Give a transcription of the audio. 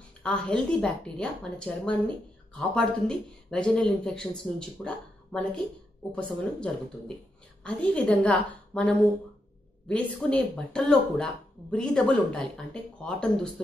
ఆ healthy bacteria మన చర్మాన్ని కాపాడుతుంది. వెజైనల్ ఇన్ఫెక్షన్స్ నుంచి కూడా మనకి ఉపశమనం జరుగుతుంది. అదేవిధంగా మనము వేసుకునే బట్టల్లో కూడా బ్రీదబుల్ ఉండాలి. అంటే కాటన్ దుస్తులు.